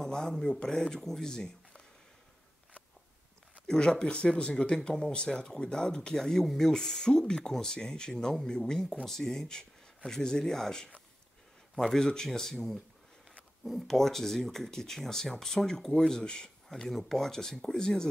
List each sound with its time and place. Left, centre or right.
0.0 s speech: centre
3.6 s a man's voice: left; by 12.8 s centre
13.8 s speech: centre
16.6 s speech: centre